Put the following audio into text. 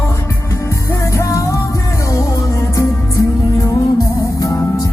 เขาคือดวงอาทิตย์ที่ไม่รู้แม้ความ